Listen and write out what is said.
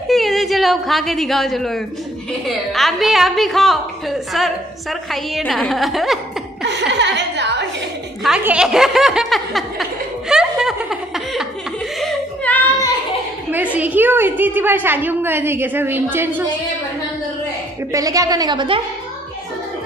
ये चलो अब खा के दिखाओ। चलो आप भी खाओ सर, सर खाइए ना। खा के। मैं सीखी हूँ, इतनी इतनी बार शादियों में गए थे कैसे विंचेंसो। पहले क्या करने का पता है?